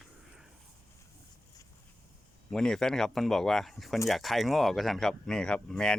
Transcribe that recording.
มื้อนี้แฟนคลับเพิ่นบอกว่าเพิ่นอยากขายงัวออกก็สั่นครับนี่ครับแม่